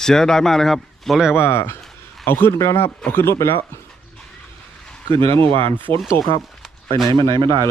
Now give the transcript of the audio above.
เสียดายมากเลยครับ ตอนแรกว่าเอาขึ้นไปแล้วนะครับ เอาขึ้นรถไปแล้ว ขึ้นไปแล้วเมื่อวาน ฝนตกครับ ไปไหนมาไหนไม่ได้เลย